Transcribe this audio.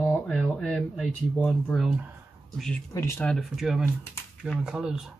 RLM 81 brown, which is pretty standard for German colours.